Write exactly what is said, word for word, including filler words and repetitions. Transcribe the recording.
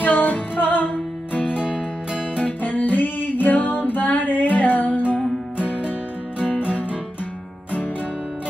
Your throne and leave your body alone.